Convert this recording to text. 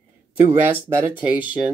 Through rest, meditation,